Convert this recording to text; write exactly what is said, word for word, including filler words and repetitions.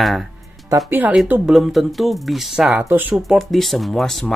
Nah, tapi hal itu belum tentu bisa atau support di semua smartphone.